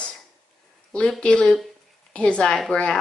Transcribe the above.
Loop-de-loop his eyebrow.